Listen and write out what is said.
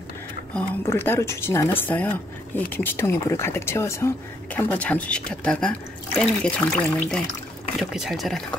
물을 따로 주진 않았어요. 이 김치통에 물을 가득 채워서 이렇게 한번 잠수시켰다가 빼는 게 전부였는데 이렇게 잘 자라는 거.